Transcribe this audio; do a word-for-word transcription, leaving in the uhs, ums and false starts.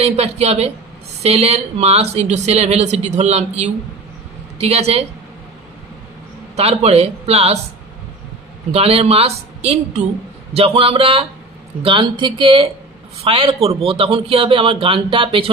Impact কী হবে? সেলের mass into সেলের ভেলোসিটি, ধরলাম ইউ, ঠিক আছে? তারপরে প্লাস গানের মাস ইন্টু, যখন আমরা গান থেকে ফায়ার করব তখন কি হবে? আমার গানটা পেছন।